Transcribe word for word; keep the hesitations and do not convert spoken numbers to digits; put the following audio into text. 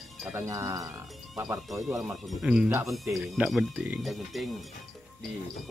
Katanya Pak Parto itu almarhum itu Hmm. tidak penting. Tidak penting. Yang penting di.